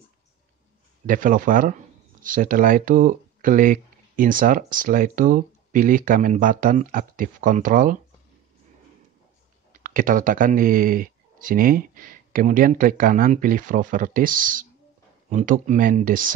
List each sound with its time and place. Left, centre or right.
1.0 s speech: right
9.7 s speech: right